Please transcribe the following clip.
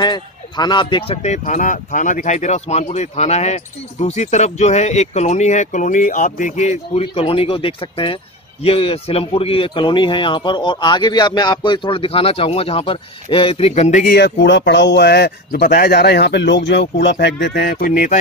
है थाना, आप देख सकते हैं थाना दिखाई दे रहा है, उस्मानपुर ये थाना है। दूसरी तरफ जो है एक कॉलोनी है, कॉलोनी आप देखिए, पूरी कॉलोनी को देख सकते हैं, ये सीलमपुर की कॉलोनी है यहाँ पर। और आगे भी मैं आपको थोड़ा दिखाना चाहूंगा जहाँ पर इतनी गंदगी है, कूड़ा पड़ा हुआ है, जो बताया जा रहा है यहाँ पे लोग जो है वो कूड़ा फेंक देते हैं, कोई नेता।